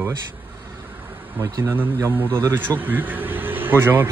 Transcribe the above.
Yavaş. Makinenin yanma odaları çok büyük. Kocaman.